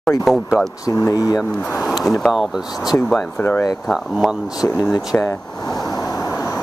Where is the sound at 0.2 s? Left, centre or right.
Centre.